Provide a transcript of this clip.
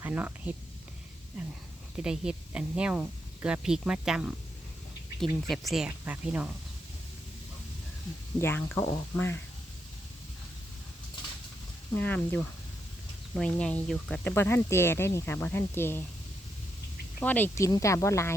ค่ะเนาะเฮ็ด อันจะได้เฮ็ดอันแนวเกลือพริกมาจำ กินแสบๆค่ะพี่น้อง ยางเขาออกมา งามอยู่ หน่วยใหญ่อยู่ก็แต่บ่ท่านแจได้นี่ค่ะบ่ท่านแจ พอได้กินจ้ะบ่หลาย